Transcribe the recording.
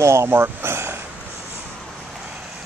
Walmart.